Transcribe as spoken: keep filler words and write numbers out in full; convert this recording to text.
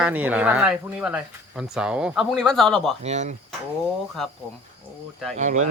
นี่ พรุ่งนี้วันอะไรพรุ่งนี้วันอะไร วันเสาร์ เอาพรุ่งนี้วันเสาร์เหรอบ่ เงี้ย โอ้ครับผมโอ้ใจ เอาลง